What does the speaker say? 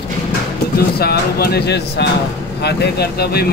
બધું સારું બને છે. હાથે કરતા ભાઈ.